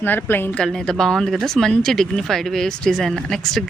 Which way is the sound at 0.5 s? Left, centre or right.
Centre.